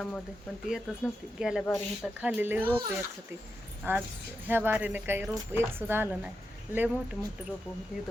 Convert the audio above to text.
मध्ये पण ती येतच नव्हती. गेल्या बारी इथं खाली लय रोप येत होती. आज ह्या बारीने काही रोप एक सुद्धा आलं नाही. लय मोठे मोठे रोप होते इथं.